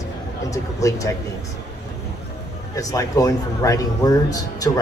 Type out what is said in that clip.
into complete techniques. It's like going from writing words to